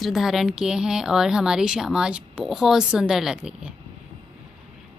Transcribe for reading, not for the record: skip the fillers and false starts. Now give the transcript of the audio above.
धारण किए हैं और हमारी श्यामा आज बहुत सुंदर लग रही है।